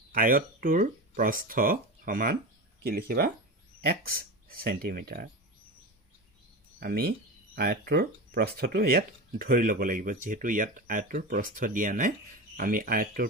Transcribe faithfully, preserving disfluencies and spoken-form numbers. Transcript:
আয়তটোৰ প্ৰস্থ সমান কি লিখিবা? X centimetre. আমি আয়তটোৰ প্ৰস্থটো ইয়াত ধৰি ল'ব লাগিব, যিহেতু ইয়াত আয়তটোৰ প্ৰস্থ দিয়া নাই। আমি আয়তটোৰ।